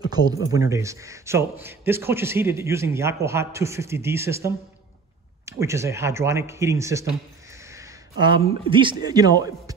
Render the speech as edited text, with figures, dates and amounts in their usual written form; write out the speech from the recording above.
Cold winter days. So this coach is heated using the AquaHot 250D system, which is a hydronic heating system. These, you know,